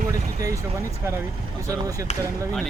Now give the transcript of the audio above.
त्या हिशोबानेच करावी ही सर्व शेतकऱ्यांना विनंती.